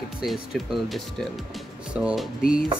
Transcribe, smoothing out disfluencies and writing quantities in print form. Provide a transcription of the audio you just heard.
It says triple distilled. So these